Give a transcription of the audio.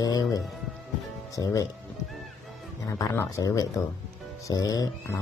W. C W. Jangan parno, C W tuh. C sama.